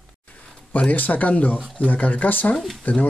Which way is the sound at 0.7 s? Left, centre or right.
Left.